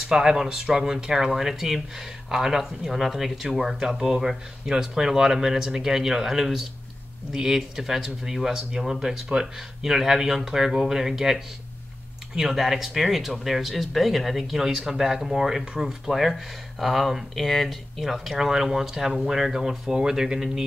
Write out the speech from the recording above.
5 on a struggling Carolina team. Nothing to get too worked up over. You know, he's playing a lot of minutes, and again, you know, I know he's the 8th defenseman for the U.S. at the Olympics, but, you know, to have a young player go over there and get, you know, that experience over there is big, and I think, you know, he's come back a more improved player. And, you know, if Carolina wants to have a winner going forward, they're going to need